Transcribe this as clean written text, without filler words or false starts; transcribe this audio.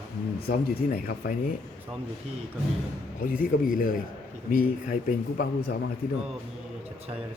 ซ้อมอยู่ที่ไหนครับไฟต์นี้ ซ้อมอยู่ที่กระบี่ครับ อ๋ออยู่ที่กระบี่เลย มีใครเป็นคู่ปล้ำคู่ซ้อมบ้างครับที่นู่น ก็มีชัดชัย